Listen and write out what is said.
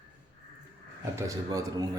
Attached ബാത്റൂമും.